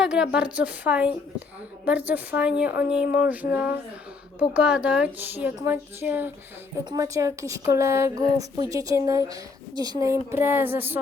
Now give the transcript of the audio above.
Ta gra bardzo fajnie o niej można pogadać. Jak macie jakichś kolegów, pójdziecie gdzieś na imprezę.